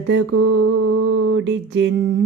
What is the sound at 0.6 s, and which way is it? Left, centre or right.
Mantra, right.